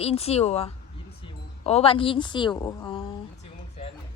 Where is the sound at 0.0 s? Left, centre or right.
Centre.